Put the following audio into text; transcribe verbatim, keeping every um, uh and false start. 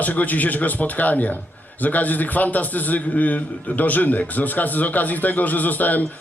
Naszego dzisiejszego spotkania, z okazji tych fantastycznych y, dożynek, z okazji, z okazji tego, że zostałem